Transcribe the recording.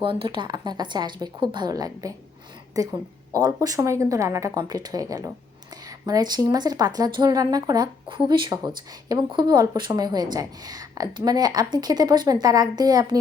গন্ধটা আপনার কাছে আসবে, খুব ভালো লাগবে। দেখুন অল্প সময় কিন্তু রান্নাটা কমপ্লিট হয়ে গেল। মানে শিং মাছের পাতলা ঝোল রান্না করা খুবই সহজ এবং খুবই অল্প সময় হয়ে যায়। মানে আপনি খেতে বসবেন তার আগ দিয়ে আপনি।